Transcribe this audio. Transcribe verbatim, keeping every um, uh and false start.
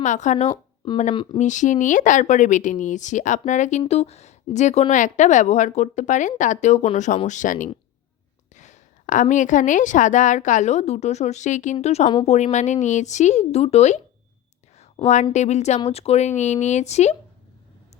মাখানো মানে মিশিয়ে নিয়ে তারপরে বেটে নিয়েছি। আপনারা কিন্তু যে কোনো একটা ব্যবহার করতে পারেন, তাতেও কোনো সমস্যা নেই। আমি এখানে সাদা আর কালো দুটো সর্ষেই কিন্তু সমপরিমাণে নিয়েছি, দুটোই ওয়ান টেবিল চামচ করে নিয়ে নিয়েছি।